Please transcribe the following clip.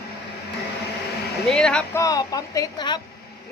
อันนี้นะครับก็ปั๊มติ๊กนะครับ